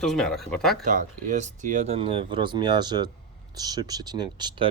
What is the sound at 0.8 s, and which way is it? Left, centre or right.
Speech, right.